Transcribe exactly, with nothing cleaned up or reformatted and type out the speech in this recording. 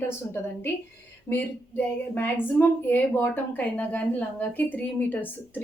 Metres ఉంటుందండి. మీరు maximum ఏ బాటమ్కైనా కానీ లంగాకి three metres three.